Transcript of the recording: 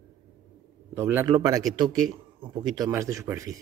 Doblarlo para que toque un poquito más de superficie.